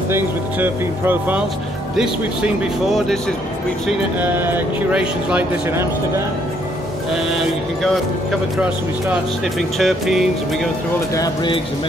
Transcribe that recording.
Things with the terpene profiles. This we've seen before. We've seen curations like this in Amsterdam. You can go up and come across and we start sniffing terpenes, and we go through all the dab rigs and